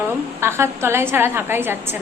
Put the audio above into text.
পাখার তলায় ছাড়া থাকাই যাচ্ছে না।